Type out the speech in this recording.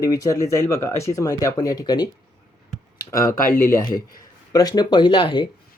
विचारली जाईल बघा, अशीच माहिती आपण या ठिकाणी काढलेली आहे. प्रश्न पहिला आहे.